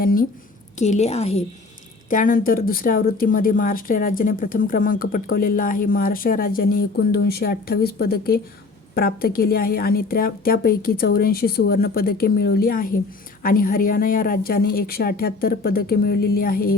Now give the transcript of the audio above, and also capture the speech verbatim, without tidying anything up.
यांनी केले आहे. त्यानंतर दुसऱ्या आवृत्तीमध्ये महाराष्ट्र राज्याने प्रथम क्रमांक पटकावलेला आहे. महाराष्ट्र राज्याने एकूण दोनशे अठ्ठावीस पदके प्राप्त केली आहे आणि त्या त्यापैकी चौऱ्याऐंशी सुवर्णपदके मिळवली आहे आणि हरियाणा या राज्याने एकशे अठ्ठ्याहत्तर पदके मिळवलेली आहे.